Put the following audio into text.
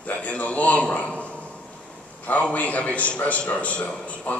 That in the long run, how we have expressed ourselves on